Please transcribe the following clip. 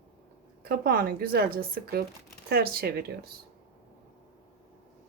Kapağını güzelce sıkıp ters çeviriyoruz.